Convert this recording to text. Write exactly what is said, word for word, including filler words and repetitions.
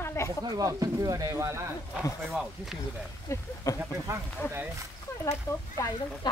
บ่เคยเว้าจักเทื่อใดว่าล่ะเขาไปเว้าซื่อๆได้ อย่าไปฟังเขาได้ ค่อยละตกใจต้อง